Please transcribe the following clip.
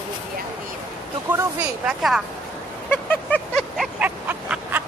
Tucuruvi, pra cá.